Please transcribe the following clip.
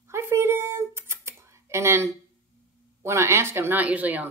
Hi, Freedom. And then when I ask them, not usually on